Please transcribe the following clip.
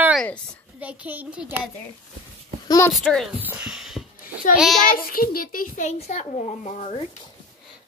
They came together. Monsters. So you guys can get these things at Walmart.